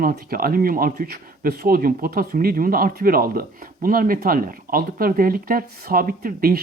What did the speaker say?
artı 2, alüminyum artı 3 ve sodyum, potasyum, lityum da artı 1 aldı. Bunlar metaller. Aldıkları değerlikler sabittir, değişmez.